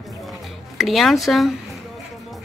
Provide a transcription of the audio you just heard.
Crianza.